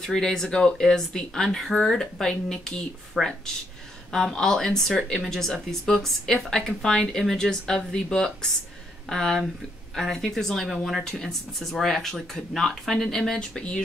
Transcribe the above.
3 days ago is The Unheard by Nicci French. I'll insert images of these books if I can find images of the books. And I think there's only been one or two instances where I actually could not find an image, but